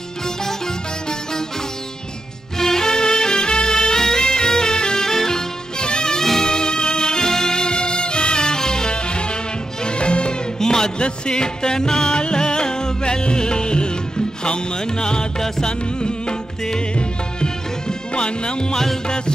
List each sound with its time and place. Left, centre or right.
2.6 s music: centre
5.8 s music: left
10.6 s music: centre
11.0 s music: left